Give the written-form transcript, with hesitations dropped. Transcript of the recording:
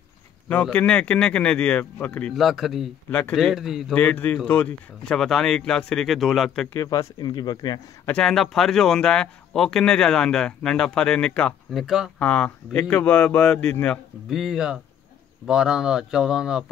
No, किन्ने किन्ने किन्ने दी है बकरी? लख दी। लख दी, डेढ़ दी, डेढ़ दी, दो दी। अच्छा, बता रहे 1 लाख से लेके 2 लाख तक के पास इनकी बकरियां हैं। अच्छा, इंदा फर जो होंदा है वो किन्ने ज़्यादा आंदा है? नंडा फर है निक्का? निक्का। हाँ, एक ब ॾींदा। 20 दा, 12 दा, 14 दा।